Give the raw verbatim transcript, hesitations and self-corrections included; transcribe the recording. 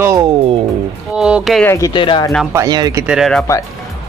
Go. Okay guys, kita dah nampaknya kita dah dapat.